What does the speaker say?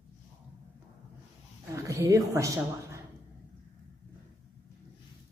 Qilê wê xweş e wala.